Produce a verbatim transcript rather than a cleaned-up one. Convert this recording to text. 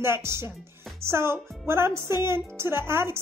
Connection. So what I'm saying to the addicts